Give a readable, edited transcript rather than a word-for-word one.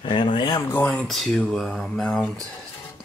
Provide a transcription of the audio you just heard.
And I am going to mount